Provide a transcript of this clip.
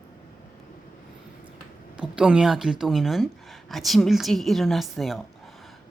복동이와 길동이는 아침 일찍 일어났어요.